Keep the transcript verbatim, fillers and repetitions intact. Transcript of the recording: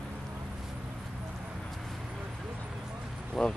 Love